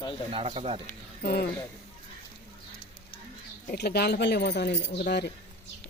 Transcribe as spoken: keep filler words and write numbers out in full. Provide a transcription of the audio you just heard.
నడకదారి. ఇట్లా గాండ్లపల్లి పోతాను ఒక దారి.